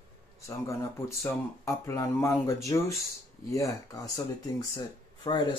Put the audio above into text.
So I'm gonna put some apple and mango juice. Yeah, cause so the thing said. Friday.